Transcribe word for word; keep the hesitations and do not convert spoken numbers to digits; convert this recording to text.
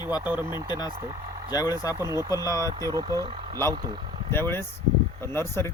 वातावरण मेंटेन असतं. ज्यावेळेस आपण ओपनला ते रोपं लावतो, त्यावेळेस नर्सरी.